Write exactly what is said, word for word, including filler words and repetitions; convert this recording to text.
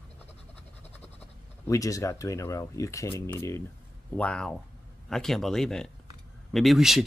We just got three in a row. You kidding me, dude? Wow. I can't believe it. Maybe we should